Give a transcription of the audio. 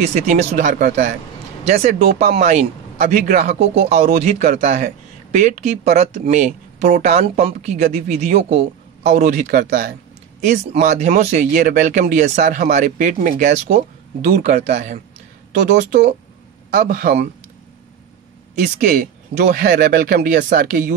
स्थिति में सुधार करता है। जैसे डोपामाइन अभिग्राहकों को अवरोधित करता है, पेट की परत में प्रोटॉन पंप की गतिविधियों को अवरोधित करता है। इस माध्यमों से ये रेबेलकेम DSR हमारे पेट में गैस को दूर करता है। तो दोस्तों अब हम इसके जो है रेबेलकेम DSR के यूज।